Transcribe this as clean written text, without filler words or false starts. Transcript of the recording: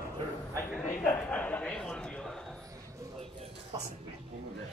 I can name one dealer.